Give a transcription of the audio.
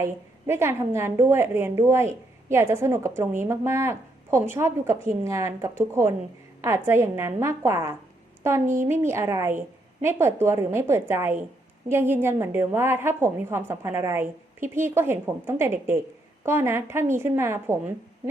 ด้วยการทำงานด้วยเรียนด้วย อยากจะสนุกกับตรงนี้มากๆ ผมชอบอยู่กับทีมงานกับทุกคน อาจจะอย่างนั้นมากกว่า ตอนนี้ไม่มีอะไร ไม่เปิดตัวหรือไม่เปิดใจ ยังยืนยันเหมือนเดิมว่าถ้าผมมีความสัมพันธ์อะไร พี่ๆก็เห็นผมตั้งแต่เด็กๆ ก็นะ ถ้ามีขึ้นมาผม